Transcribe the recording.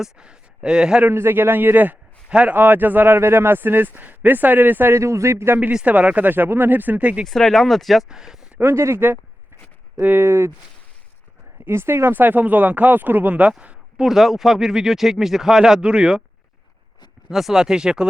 Her önünüze gelen yere, her ağaca zarar veremezsiniz vesaire vesaire diye uzayıp giden bir liste var arkadaşlar. Bunların hepsini tek tek sırayla anlatacağız. Öncelikle Instagram sayfamız olan Kaos grubunda burada ufak bir video çekmiştik. Hala duruyor. Nasıl ateş yakılır?